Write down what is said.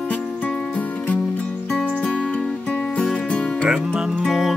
Ömman.